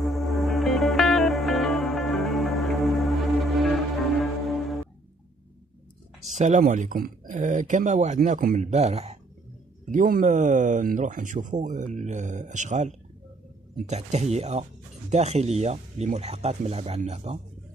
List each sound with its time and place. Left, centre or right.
0.0 s music: centre
6.3 s speech: right